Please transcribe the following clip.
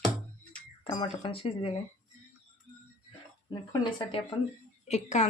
टमाटर पण शिजलेलं आहे. आणि फोडणीसाठी आपण एक कांदा.